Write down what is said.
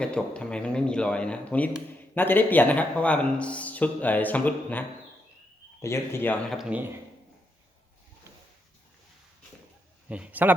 กระจกทำไมมันไม่มีรอยนะตรงนี้น่าจะได้เปลี่ยนนะครับ เพราะว่ามันชุดชำรุดนะ ไปเยอะทีเดียวนะครับตรงนี้ สำหรับ